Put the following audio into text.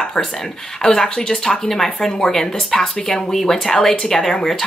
Person. I was actually just talking to my friend Morgan this past weekend. We went to LA together and we were